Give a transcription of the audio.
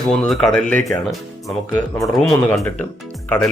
പോകുന്നത് കടലിലേക്കാണ്. നമുക്ക് നമ്മുടെ റൂം ഒന്ന് കണ്ടിട്ട് കടലിൽ.